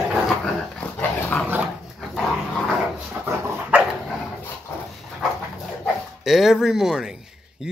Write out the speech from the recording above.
Every morning.